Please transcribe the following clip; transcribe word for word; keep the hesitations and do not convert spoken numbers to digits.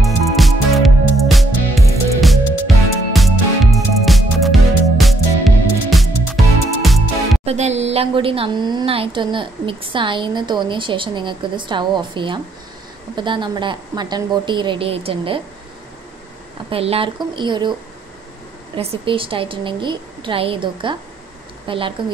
അപ്പോൾ ഇതെല്ലാം കൂടി നന്നായിട്ടൊന്ന് മിക്സ് ആയി എന്ന് തോന്നിയ ശേഷം നിങ്ങൾക്കിത് സ്റ്റൗ ഓഫ് ചെയ്യാം. അപ്പോൾ ഇതാ നമ്മുടെ മട്ടൺ ബോട്ടി റെഡി ആയിട്ടുണ്ട്. അപ്പോൾ എല്ലാവർക്കും ഈ ഒരു റെസിപ്പി ഇഷ്ടമായിട്ടുണ്ടെങ്കിൽ ട്രൈ ചെയ്ത് നോക്കുക. അപ്പോൾ എല്ലാവർക്കും.